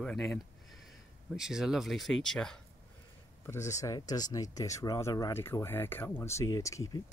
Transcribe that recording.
And in, which is a lovely feature, but as I say, it does need this rather radical haircut once a year to keep it